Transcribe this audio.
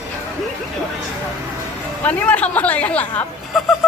วันนี้มาทำอะไรกันเหรอครับ?